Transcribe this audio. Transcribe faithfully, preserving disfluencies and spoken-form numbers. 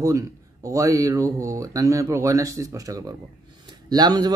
হুন, গায়রুহু, তানবিনের পর গয়ন আসছে, স্পষ্ট করে পড়বো। লাম।